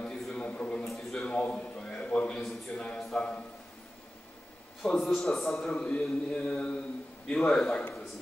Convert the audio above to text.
Problematizujemo ovde, to je organizaciono najjednostavnije. Pa, znaš šta, sad bilo je takvih.